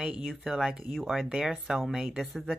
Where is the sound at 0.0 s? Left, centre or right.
Centre.